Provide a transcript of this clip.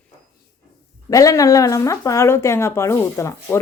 வெல்லம் நல்ல வெல்லம்னா பாலும் தேங்காய் பாலும் ஊற்றலாம். ஒரு